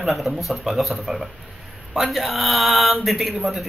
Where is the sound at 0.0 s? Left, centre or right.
Centre.